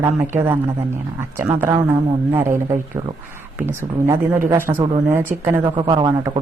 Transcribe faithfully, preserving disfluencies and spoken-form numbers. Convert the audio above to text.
ഇവിടെ അമ്മയ്ക്കും അത് അങ്ങനെ തന്നെയാണ്. അച്ഛൻ മാത്രമാണ് മൂന്ന് നേരമായാലും കഴിക്കുള്ളൂ. പിന്നെ സുഡുവിന് അതിൽ നിന്ന് ഒരു കഷ്ണം, സുഡുവിന് ചിക്കൻ ഇതൊക്കെ കുറവാണ് കേട്ടോ.